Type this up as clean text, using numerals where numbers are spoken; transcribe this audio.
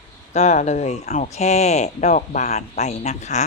ก็เลยเอาแค่ดอกบานไปนะคะ